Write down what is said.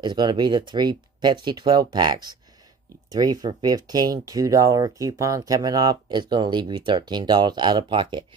Is going to be the 3 Pepsi 12 packs. 3 for $15, $2 coupon coming off. It's going to leave you $13 out of pocket.